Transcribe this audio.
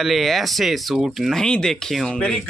पहले ऐसे सूट नहीं देखे होंगे।